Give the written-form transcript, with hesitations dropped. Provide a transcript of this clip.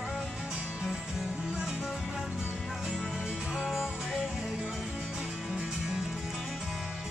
(no speech)